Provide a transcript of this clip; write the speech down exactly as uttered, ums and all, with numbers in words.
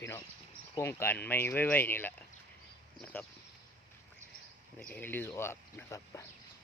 พี่น้องโครงการไม่ไว้ๆนี่แหละ นะครับ ก็จะให้รื้อออกนะครับ